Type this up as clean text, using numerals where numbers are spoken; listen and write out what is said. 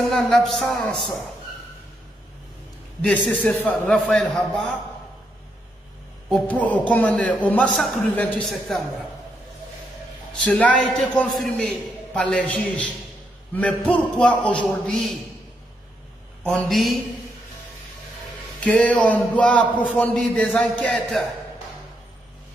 L'absence de CC Raphaël Haba au massacre du 28 septembre. Cela a été confirmé par les juges. Mais pourquoi aujourd'hui on dit qu'on doit approfondir des enquêtes?